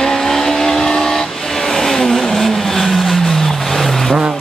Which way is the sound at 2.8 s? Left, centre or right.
Centre.